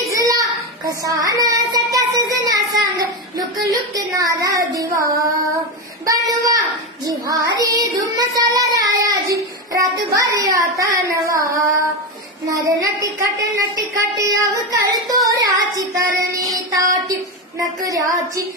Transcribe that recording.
विजला कसा न सख्या सजना संग लुक लुक नारा दिवा बनवा जिव्हारी धुमसाला रायाजी रातभर आता नवा. नर नट खट नट खट अवकळ तोऱ्याची करणी ताटी नकऱ्याची.